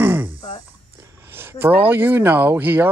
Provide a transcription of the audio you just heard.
But for all you know, he